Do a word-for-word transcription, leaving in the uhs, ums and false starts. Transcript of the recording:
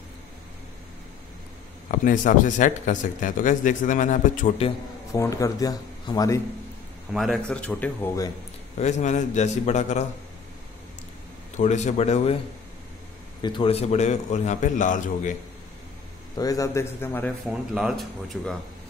अपने हिसाब से सेट कर सकते हैं। तो गाइस देख सकते हैं मैंने यहाँ पे छोटे फ़ॉन्ट कर दिया, हमारी हमारे अक्षर छोटे हो गए। तो गाइस मैंने जैसे ही बड़ा करा थोड़े से बड़े हुए, फिर थोड़े से बड़े हुए और यहाँ पे लार्ज हो गए। तो गाइस आप देख सकते हैं हमारे फ़ॉन्ट लार्ज हो चुका।